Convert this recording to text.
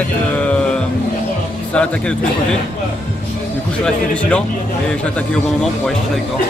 Ça l'attaquait de tous les côtés. Du coup, je suis resté vigilant et j'ai attaqué au bon moment pour aller chercher la victoire.